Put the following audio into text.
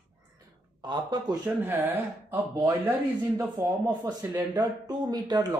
आपका question है, a boiler is in the form of a cylinder 2 metre.